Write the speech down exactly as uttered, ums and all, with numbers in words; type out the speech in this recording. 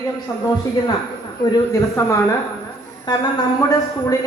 സന്തോഷിക്കുന്ന ഒരു ദിവസമാണ്. കാരണം നമ്മുടെ സ്കൂളിനെ.